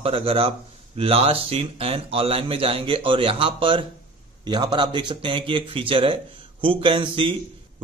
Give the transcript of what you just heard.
पर अगर आप last seen and online में जाएंगे और यहाँ पर आप देख सकते हैं कि एक फीचर है who can see.